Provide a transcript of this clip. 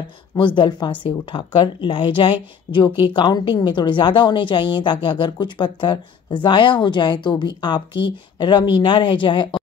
Muzdalifah से उठाकर लाए जाएं, जो कि काउंटिंग में थोड़े ज़्यादा होने चाहिए ताकि अगर कुछ पत्थर ज़ाया हो जाए तो भी आपकी रमी ना रह जाए।